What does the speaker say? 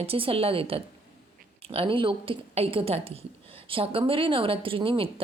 सल्ला देतात आणि लोक ते ऐकतातही. शाकंभरी नवरात्रीनिमित्त.